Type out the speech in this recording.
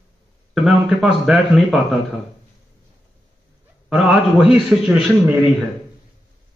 तो मैं उनके पास बैठ नहीं पाता था और आज वही सिचुएशन मेरी है।